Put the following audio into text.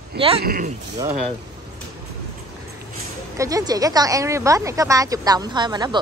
Yeah. Go ahead. Cô chú anh chị, cái con Angry Bird này có 30 đồng thôi mà nó bự.